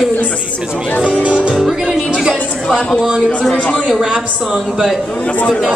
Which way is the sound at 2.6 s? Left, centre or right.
Centre.